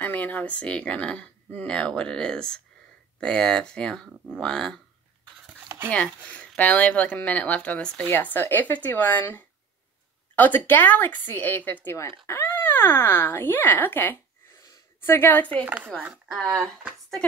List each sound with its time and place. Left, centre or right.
0.0 s speech: left; by 4.7 s centre
5.9 s speech: left
8.1 s a woman's voice: left
15.6 s speech: right